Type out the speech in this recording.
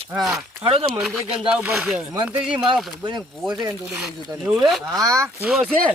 હા. હાડો તો મંત્રી કન જવું પડશે હવે. મંત્રીજી, મારો ભાઈબંધ એક ભૂવો છે, એને જોડે લઈ જઉં તને. એવું એમ? હા. કૂવો છે.